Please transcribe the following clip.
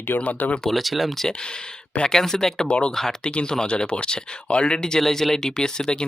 ভিডিওর মাধ্যমে বলেছিলাম যে ভ্যাকেন্সিতে একটা বড় ঘাটতি কিন্তু নজরে পড়ছে। অলরেডি জেলায় জেলায় ডিপিএসসিতে।